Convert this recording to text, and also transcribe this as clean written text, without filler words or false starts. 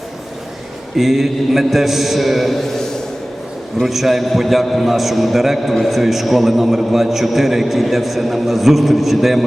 І ми теж вручаємо подяку нашому директору цієї школи номер 24, який йде все нам на зустріч і дає.